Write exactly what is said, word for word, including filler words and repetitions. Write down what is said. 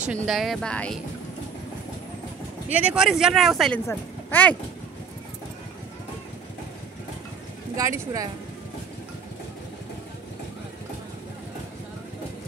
सुंदर है भाई। ये देखो और इस जल रहा है वो साइलेंसर। ए! गाड़ी छू रहा है।